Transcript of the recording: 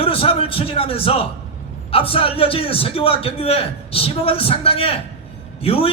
사업을 추진하면서 앞서 알려진 석유와 경유에 10억 원 상당의 유해.